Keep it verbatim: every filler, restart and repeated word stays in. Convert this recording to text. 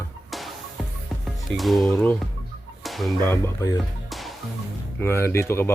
Siguro, ang baba pa yun. Mga dito ka ba?